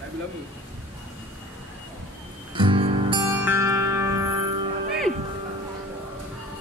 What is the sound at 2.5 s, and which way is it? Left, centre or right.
Music, centre.